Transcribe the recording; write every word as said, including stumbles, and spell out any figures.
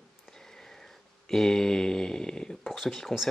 Et pour ce qui concerne